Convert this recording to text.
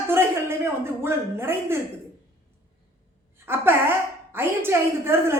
துறைகள்லையுமே வந்து ஊழல் நிறைந்து இருக்குது. அப்ப 505 தேர்தல்.